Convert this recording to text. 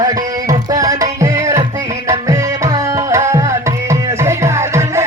அடி உத்தமியே ரத்தினமே மானே. செய்தார்.